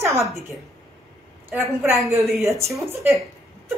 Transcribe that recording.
আমার দিকে এরকম করে অ্যাঙ্গেল দিয়ে যাচ্ছে, বুঝলে?